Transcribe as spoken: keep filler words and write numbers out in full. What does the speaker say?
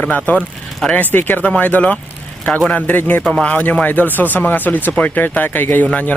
Naton. Ari ang sticker to, mga idol, oh. Kag one hundred nga ipamahaw nyo, mga idol. So sa mga solid supporter tayo kay gayunan nyo.